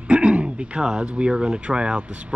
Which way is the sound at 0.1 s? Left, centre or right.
Right.